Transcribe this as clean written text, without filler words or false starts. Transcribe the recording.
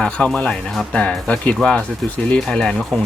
เข้าเมื่อไหร่นะครับ แต่ก็คิดว่า SteelSeries Thailand ก็คง